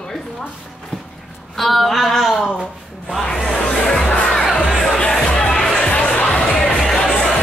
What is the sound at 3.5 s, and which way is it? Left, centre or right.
Music, left.